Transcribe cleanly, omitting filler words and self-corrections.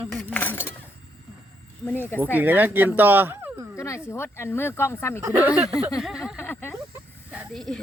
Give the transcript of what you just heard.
มื้อนี้ก็ บ่กินก็ยังกินต่อ เจ้าหน่อยสิฮดอันมือกล้องซ้ำอีกคือเด้อ สวัสดี